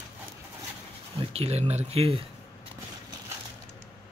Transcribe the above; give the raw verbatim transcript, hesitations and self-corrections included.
கீழே என்ன இருக்குது?